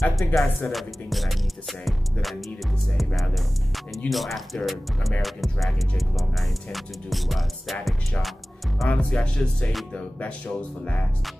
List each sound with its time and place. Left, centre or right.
0.0 s speech: centre
3.2 s speech: centre
8.8 s speech: centre